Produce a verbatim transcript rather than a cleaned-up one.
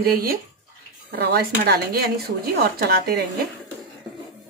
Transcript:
धीरे ये रवा इसमें डालेंगे यानी सूजी, और चलाते रहेंगे।